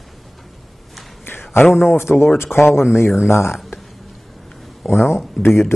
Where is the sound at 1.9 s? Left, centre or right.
Left.